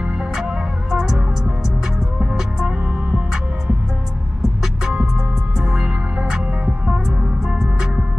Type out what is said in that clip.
(no speech)